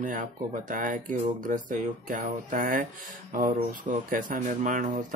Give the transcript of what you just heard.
आपको बताया कि रोगग्रस्त युग क्या होता है और उसको कैसा निर्माण होता।